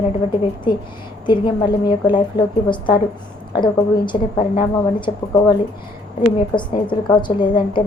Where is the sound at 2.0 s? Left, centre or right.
Centre.